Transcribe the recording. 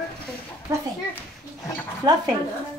Fluffy. Fluffy.